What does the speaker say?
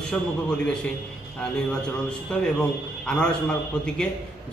উৎসবমুখর পরিবেশে নির্বাচন অনুষ্ঠিত হবে এবং আনারস প্রতীকে।